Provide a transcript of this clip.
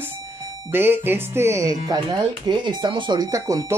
De este canal que estamos ahorita con todo.